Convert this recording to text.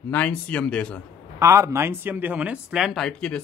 9 cm दिएछ। Are 9 cm दियो भने slant height के दिएछ?